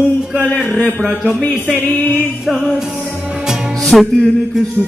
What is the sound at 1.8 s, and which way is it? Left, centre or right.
Music, left.